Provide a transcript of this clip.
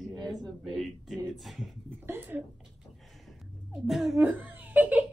She has some big tits. Dog.